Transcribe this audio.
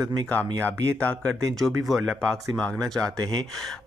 में कामयाबी अता कर दें, जो भी वो अल्लाह पाक से मांगना चाहते हैं।